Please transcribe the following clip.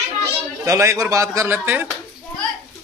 चलो एक बार बात कर लेते हैं।